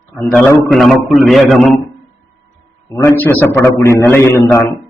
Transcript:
அந்த அளவுக்கு நமக்குள் வேகமும் உணர்ச்சி வசப்படக்கூடிய நிலையிலும் தான்.